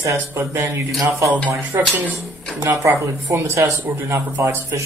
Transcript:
Test, but then you do not follow my instructions, do not properly perform the test, or do not provide sufficient.